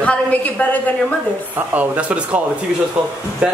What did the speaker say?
How to Make It Better Than Your Mother's. Uh-oh, that's what it's called. The TV show is called Better.